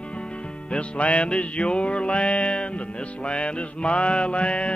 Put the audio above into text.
This land is your land, and this land is my land.